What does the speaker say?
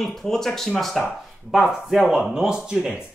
に到着しました。But there were no students.